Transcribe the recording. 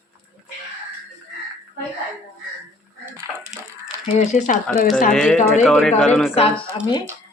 हे असे सात प्रकार, सात आता हे एकावर एक, एकावर एक घालून सात आम्ही.